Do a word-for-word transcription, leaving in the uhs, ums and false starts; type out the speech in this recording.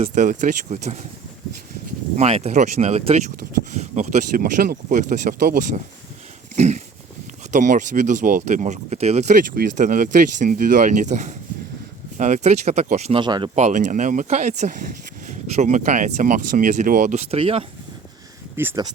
Їздите електричкою, то маєте гроші на електричку, тобто, ну, хтось собі машину купує, хтось автобуса. Хто може собі дозволити, той може купити електричку, їздити на електричці індивідуальній. Та електричка також, на жаль, опалення не вмикається. Якщо вмикається, максимум є зі Львова до Стрия. Після.